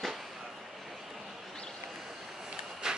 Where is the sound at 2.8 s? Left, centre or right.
Centre.